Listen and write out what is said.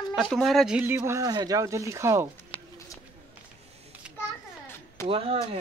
तुम्हारा झिल्ली वहाँ है, जाओ जल्दी खाओ। वहाँ है।